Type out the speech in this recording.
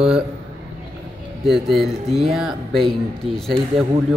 Desde el día 26 de julio.